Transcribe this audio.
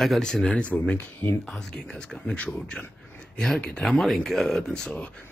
Դա գալիս է նրանից, որ մենք հին ազգ ենք, հասկանում եք, ժողովուրդ ջան։ Իհարկե, դրա համար ենք այտենց։